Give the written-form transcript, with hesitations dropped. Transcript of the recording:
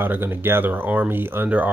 Are going to gather an army under